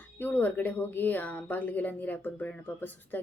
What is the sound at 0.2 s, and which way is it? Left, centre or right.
A woman's voice, left.